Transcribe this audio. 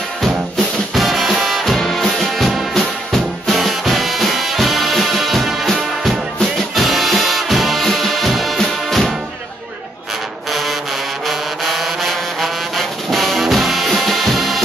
(no speech)